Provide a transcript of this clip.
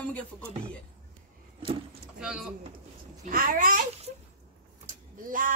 I'm get for go be. So, Alright.